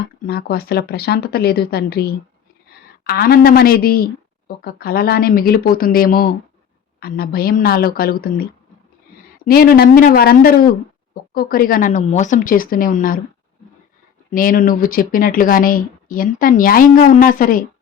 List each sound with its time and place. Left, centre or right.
0.0 s speech: left
14.3 s speech: left